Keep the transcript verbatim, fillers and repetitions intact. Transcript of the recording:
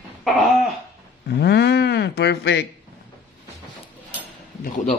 Ah! Mmm, perfect. Dako daw.